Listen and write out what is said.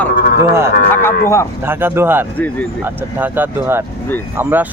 দোহার। ঢাকা দোহার। ঢাকা দোহার। জি জি জি। আচ্ছা, ঢাকা দোহার। জি। আমরা।